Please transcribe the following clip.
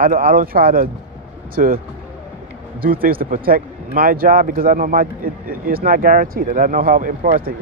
I don't try to do things to protect my job because I know it's not guaranteed, and I know how employers think.